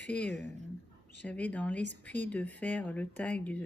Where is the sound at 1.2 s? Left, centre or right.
Centre.